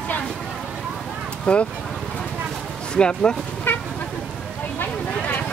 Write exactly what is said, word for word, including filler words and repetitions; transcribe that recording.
ហ៎ស្ងាត់ណាស់។